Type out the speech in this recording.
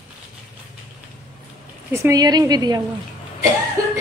इसमें इयरिंग भी दिया हुआ है।